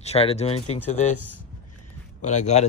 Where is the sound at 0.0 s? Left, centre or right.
Centre.